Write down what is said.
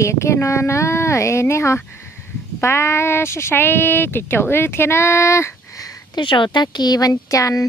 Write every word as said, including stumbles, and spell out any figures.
Kia nó nó nè họ ba sẽ say chỗ chỗ thế nó thế rồi ta kỳ văn chân.